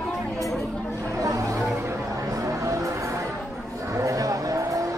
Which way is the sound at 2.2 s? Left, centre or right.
Right.